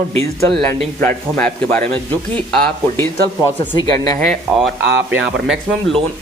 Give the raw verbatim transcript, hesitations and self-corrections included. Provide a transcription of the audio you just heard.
Digital lending platform app के बारे में, जो कि आपको डिजिटल प्रोसेस ही करना है और आप यहाँ पर मैक्सिमम लोन।